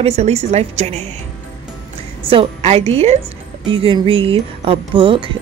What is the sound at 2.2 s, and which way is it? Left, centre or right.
A woman's voice, right.